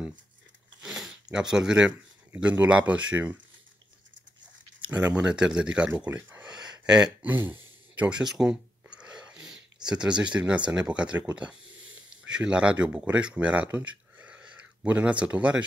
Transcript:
Absolvire gândul apă și rămâne ter dedicat locului. Ceaușescu se trezește dimineața în epoca trecută și la Radio București, cum era atunci, bună dimineața, tovarăși.